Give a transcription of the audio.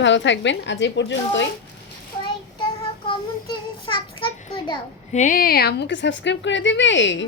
ভালো থাকবেন, আজ এই পর্যন্তই। সাবস্ক্রাইব করে দাও। হ্যাঁ, আম্মুকে সাবস্ক্রাইব করে দিবে।